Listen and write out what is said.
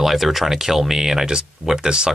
Life. They were trying to kill me, and I just whipped this sucker.